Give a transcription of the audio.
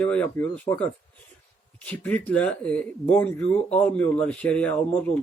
Yapıyoruz. Fakat kibritle boncuğu almıyorlar, içeriye almaz oldu.